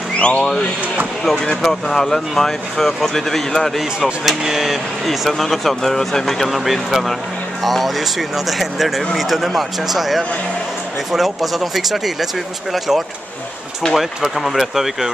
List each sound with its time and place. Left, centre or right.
0.2 s speech: left
1.6 s speech: centre
4.3 s speech: centre